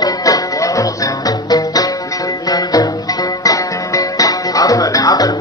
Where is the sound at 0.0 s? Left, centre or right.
Left.